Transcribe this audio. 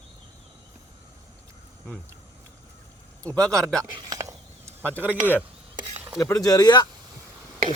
ഇപ്പം കറക്റ്റാ. പച്ചക്കറിക്ക് എപ്പോഴും ചെറിയ.